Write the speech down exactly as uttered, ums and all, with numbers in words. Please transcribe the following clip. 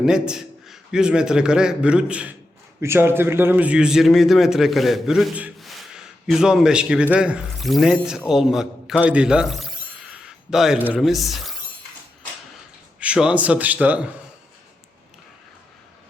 Net, yüz metrekare brüt. üç artı birlerimiz yüz yirmi yedi metrekare brüt. yüz on beş gibi de net olmak kaydıyla dairelerimiz şu an satışta.